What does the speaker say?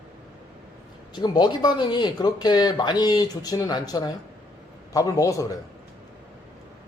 지금 먹이 반응이 그렇게 많이 좋지는 않잖아요. 밥을 먹어서 그래요.